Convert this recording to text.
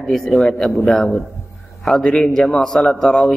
Hadis riwayat Abu Dawud. Hadirin jamaah salat tarawih.